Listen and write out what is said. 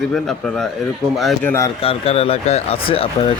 দিবেন। আপনারা এরকম আয়োজন আর কার কার এলাকায় আছে আপনারা।